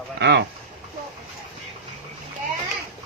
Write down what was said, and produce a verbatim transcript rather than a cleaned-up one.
อ้าว